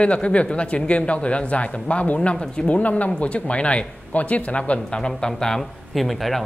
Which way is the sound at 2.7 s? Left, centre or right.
Left.